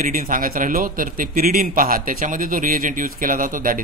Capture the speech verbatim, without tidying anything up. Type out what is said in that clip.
Pyridine सांगायचं राहिलो तर ते पिरिडीन पहा, त्याच्यामध्ये जो रिएजंट यूज केला जातो, दॅट.